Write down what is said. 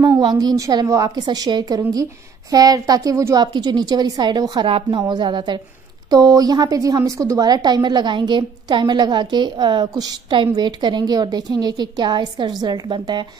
मंगवाऊंगी इंशाल्लाह, वो आपके साथ शेयर करूँगी। खैर, ताकि वो जो आपकी जो नीचे वाली साइड है वो ख़राब ना हो ज़्यादातर। तो यहाँ पे जी हम इसको दोबारा टाइमर लगाएंगे, टाइमर लगा के कुछ टाइम वेट करेंगे और देखेंगे कि क्या इसका रिज़ल्ट बनता है।